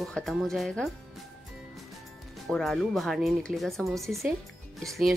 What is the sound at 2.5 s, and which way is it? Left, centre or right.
Speech, centre.